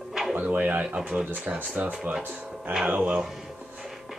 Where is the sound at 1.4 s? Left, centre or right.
Right.